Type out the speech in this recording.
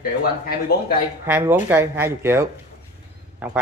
Triệu anh, 24 cây. 24 cây, 20 triệu.